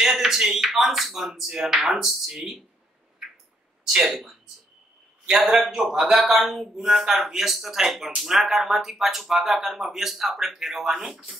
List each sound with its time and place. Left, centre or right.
0.0 s speech: centre
4.1 s speech: centre
5.5 s speech: centre